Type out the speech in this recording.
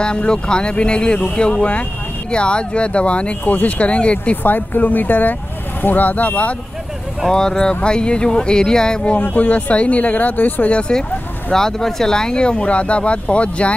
हम लोग खाने पीने के लिए रुके हुए हैं कि आज जो है दबाने की कोशिश करेंगे। 85 किलोमीटर है मुरादाबाद, और भाई ये जो एरिया है वो हमको जो है सही नहीं लग रहा, तो इस वजह से रात भर चलाएंगे और मुरादाबाद पहुंच जाएं।